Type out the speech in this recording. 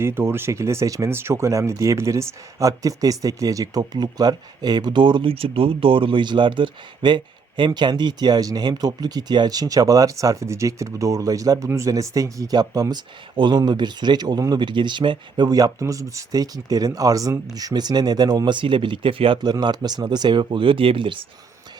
Doğru şekilde seçmeniz çok önemli diyebiliriz. Aktif destekleyecek topluluklar bu doğrulayıcılardır ve hem kendi ihtiyacını hem topluluk ihtiyacı için çabalar sarf edecektir bu doğrulayıcılar. Bunun üzerine staking yapmamız olumlu bir süreç, olumlu bir gelişme ve bu yaptığımız bu stakinglerin arzın düşmesine neden olmasıyla birlikte fiyatların artmasına da sebep oluyor diyebiliriz.